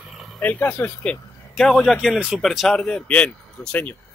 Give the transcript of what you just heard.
El caso es que, ¿qué hago yo aquí en el Supercharger? Bien, os lo enseño.